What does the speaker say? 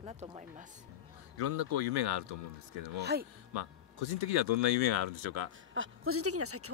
なと思います。いろんな夢があると思うんですけれども、はい。個人的にはどんな夢があるんでしょうか。個人的には先